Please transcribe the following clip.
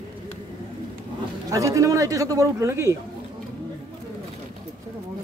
আজকের দিনে মনে হয় এটা সব বড় উঠলো নাকি?